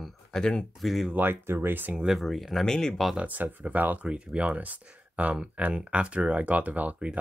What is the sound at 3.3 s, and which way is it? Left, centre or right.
Speech, right.